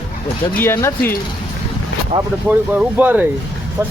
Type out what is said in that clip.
તો જગ્યા નથી, આપણે થોડીક વાર ઊભા રહી.